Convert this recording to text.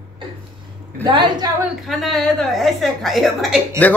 दाल चावल खाना है तो ऐसे खाइए भाई। देखो।